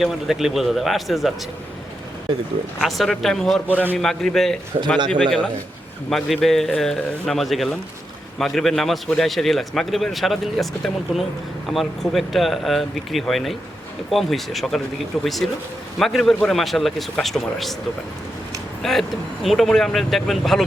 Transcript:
Camera দেখলে বোঝা যাবে আসতে যাচ্ছে। আসরের টাইম হওয়ার পরে আমি মাগরিবে গেলাম, মাগরিবে নামাজে গেলাম। মাগরিবের নামাজ পড়ে এসে রিল্যাক্স। মাগরিবের সারাদিন আজকে তেমন কোনো আমার খুব একটা বিক্রি হয় নাই, কম হয়েছে, সকালের দিকে একটু হয়েছিল। মাগরিবের পরে মাশাআল্লাহ কিছু কাস্টমার আসছে দোকানে। হ্যাঁ, মোটামুটি আমরা দেখবেন ভালো।